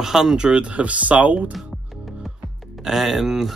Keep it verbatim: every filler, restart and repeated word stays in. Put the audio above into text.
hundred have sold, and